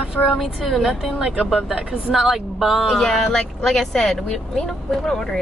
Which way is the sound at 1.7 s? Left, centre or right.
Centre.